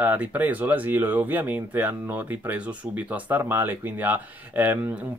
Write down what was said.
Ripreso l'asilo e ovviamente hanno ripreso subito a star male, quindi a un